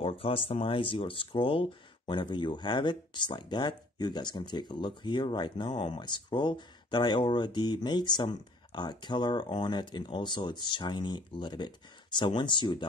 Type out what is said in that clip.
Or customize your scroll whenever you have it, just like that. You guys can take a look here right now on my scroll that I already make some color on it, and also it's shiny a little bit. So once you